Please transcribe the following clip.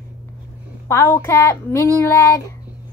Wildcat, Mini Lad.